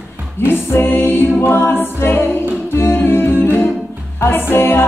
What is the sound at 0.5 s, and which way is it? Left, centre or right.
Music, left.